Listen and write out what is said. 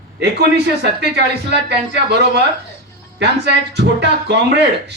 1947ला त्यांच्या बरोबर त्यांचा एक छोटा कॉम्रेड.